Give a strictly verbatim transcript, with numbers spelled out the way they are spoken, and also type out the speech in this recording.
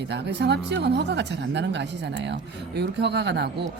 그래서 상업지역은 허가가 잘 안 나는 거 아시잖아요. 이렇게 허가가 나고.